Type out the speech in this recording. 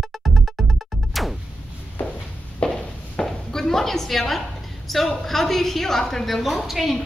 Good morning, Sveva. So, how do you feel after the long training?